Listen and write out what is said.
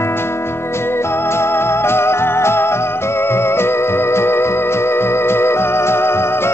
(no speech)